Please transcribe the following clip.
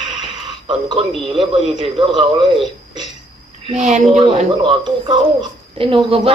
อันคนดีเลยบ่ได้ถืกนำเขาเลย แม่นอยู่ อัน มันออกตัวเก่า แต่หนูก็บ่